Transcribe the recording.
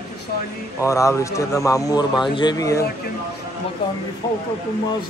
और आप रिश्तेदार मामू और भांजे भी हैं।